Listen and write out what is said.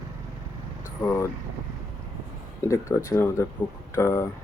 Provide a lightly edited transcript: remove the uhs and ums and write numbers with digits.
তো দেখতে পাচ্ছেন আমাদের পুকুরটা।